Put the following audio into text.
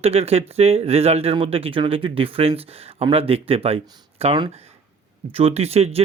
প্রত্যেকের ক্ষেত্রে রেজাল্টের মধ্যে কিছু না কিছু ডিফারেন্স আমরা দেখতে পাই, কারণ জ্যোতিষের যে।